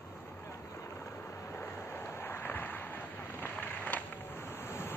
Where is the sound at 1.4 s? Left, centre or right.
Left.